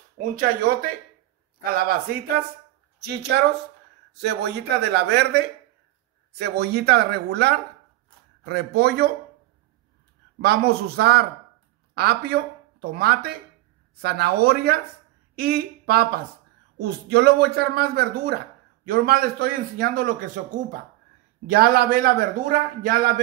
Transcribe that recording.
Un chayote, calabacitas, chícharos, cebollita de la verde, cebollita regular, repollo. Vamos a usar apio, tomate, zanahorias y papas. Yo le voy a echar más verdura. Yo nomás le estoy enseñando lo que se ocupa. Ya lavé la verdura, ya lavé.